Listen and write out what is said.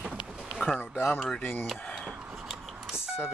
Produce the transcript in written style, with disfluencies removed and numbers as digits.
Current odometer reading.